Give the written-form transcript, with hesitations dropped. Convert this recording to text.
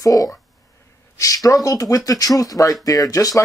Struggled with the truth right there, just like